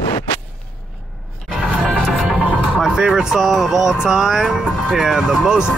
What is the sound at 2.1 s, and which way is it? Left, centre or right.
Speech, centre.